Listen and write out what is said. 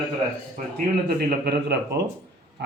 இப்போ தீவன தொட்டியில் பிறக்கிறப்போ.